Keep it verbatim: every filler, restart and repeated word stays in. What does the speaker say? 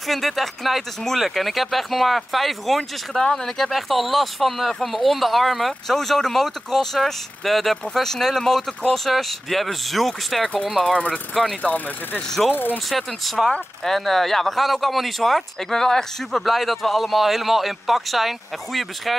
Ik vind dit echt knijters moeilijk. En ik heb echt nog maar vijf rondjes gedaan. En ik heb echt al last van, uh, van mijn onderarmen. Sowieso de motocrossers. De, de professionele motocrossers. Die hebben zulke sterke onderarmen. Dat kan niet anders. Het is zo ontzettend zwaar. En uh, ja, we gaan ook allemaal niet zo hard. Ik ben wel echt super blij dat we allemaal helemaal in pak zijn. En goede bescherming.